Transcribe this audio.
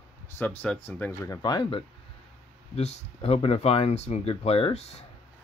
Subsets and things we can find, but just hoping to find some good players.